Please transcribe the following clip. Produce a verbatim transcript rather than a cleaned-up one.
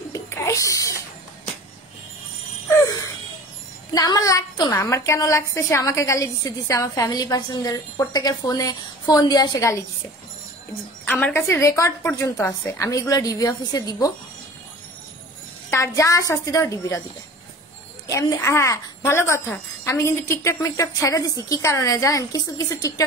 বিকাশ না, আমার লাগতো না। আমার কেন লাগছে? সে আমাকে গালি দিছে দিছে আমার ফ্যামিলি পার্সনদের প্রত্যেকের ফোনে ফোন দিয়ে সে গালি দিছে। আমার কাছে রেকর্ড পর্যন্ত আছে। আমি এগুলো ডিবি অফিসে দিব, তার যা শাস্তি দেওয়া ডিবিরা দিবে। এমনি হ্যাঁ, ভালো কথা, আমি কিন্তু টিকটক মিকটক ছেড়ে দিছি কি কারণে জানেন? কিছু কিছু টিকটক।